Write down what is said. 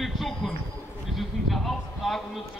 Die Zukunft ist es unser Auftrag und unsere